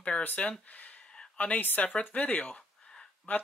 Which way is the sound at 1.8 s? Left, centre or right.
Left.